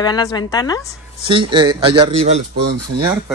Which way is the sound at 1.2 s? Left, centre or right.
Centre.